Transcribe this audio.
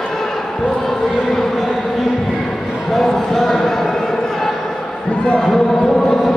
Todos os membros da equipe Por favor, todos.